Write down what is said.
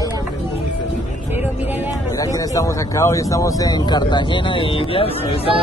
Pero mira ya. Mira quién estamos acá, hoy estamos en Cartagena de Indias. Hoy estamos